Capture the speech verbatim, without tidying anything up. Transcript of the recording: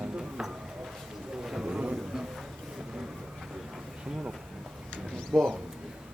뭐?